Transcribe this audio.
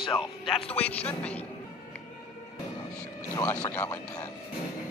That's the way it should be. Oh, shoot. You know, I forgot my pen.